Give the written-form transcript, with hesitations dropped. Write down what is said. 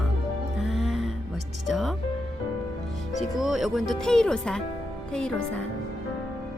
아, 멋지죠? 그리고 요건 또 테이로사. 테이로사.